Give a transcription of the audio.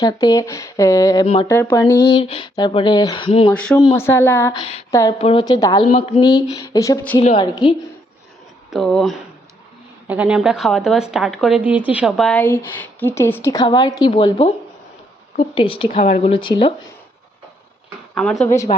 সাথে মটর পনির, তারপরে মাশরুম মশালা, তারপর হচ্ছে ডাল মাখনি, এসব ছিল আর কি। তো এখানে আমরা খাওয়া দাওয়া স্টার্ট করে দিয়েছি সবাই। কি টেস্টি খাবার, কি বলবো, খুব টেস্টি খাবারগুলো ছিল। আমার তো বেশ।